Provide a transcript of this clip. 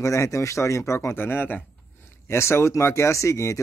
Quando a gente tem uma historinha pra contar, né, Natan? Essa última aqui é a seguinte.